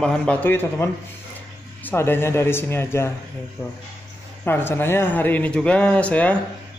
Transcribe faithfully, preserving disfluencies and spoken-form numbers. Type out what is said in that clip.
Bahan batu ya teman-teman, seadanya dari sini aja gitu. Nah, rencananya hari ini juga saya